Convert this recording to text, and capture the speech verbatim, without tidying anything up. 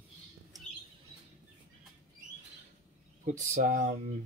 Put some